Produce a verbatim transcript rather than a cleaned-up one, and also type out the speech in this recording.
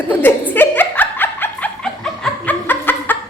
দেখছি।